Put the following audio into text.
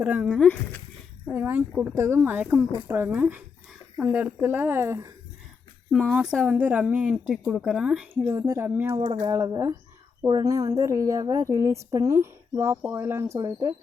கொடுக்குறாங்க. அதை வாங்கி கொடுத்ததும் மயக்கம் போட்டுறாங்க. அந்த இடத்துல மாசாக வந்து ரம்யா என்ட்ரி கொடுக்குறான். இது வந்து ரம்யாவோட வேலை தான். உடனே வந்து ரியாவை ரிலீஸ் பண்ணி வா போகலான்னு சொல்லிட்டு.